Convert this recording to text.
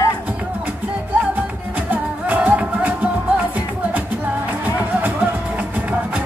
Se clavan en el alma como si fuera clavo.